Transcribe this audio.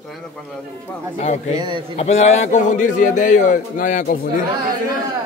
Ah, ok. Apenas vayan a confundir, si es de ellos, no vayan a confundir.